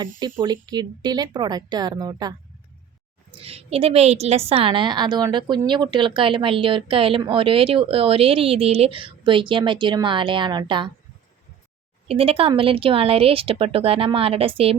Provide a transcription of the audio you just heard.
അടിപൊളി കിഡിലൻ പ്രൊഡക്റ്റ് ആയിരുന്നു കേട്ടോ. ഇത് വെയ്റ്റ്ലെസ് ആണ്. അതുകൊണ്ട് കുഞ്ഞു കുട്ടികൾക്കായാലും വലിയവർക്കായാലും ഒരേ രീതിയിൽ ഉപയോഗിക്കാൻ പറ്റിയൊരു മാലയാണ് കേട്ടോ. ഇതിന്റെ കമ്മൽ എനിക്ക് വളരെ ഇഷ്ടപ്പെട്ടു. കാരണം മാലയുടെ സെയിം.